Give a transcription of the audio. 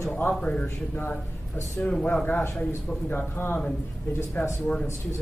Operator should not assume, well, gosh, I use Booking.com and they just passed the ordinance 2.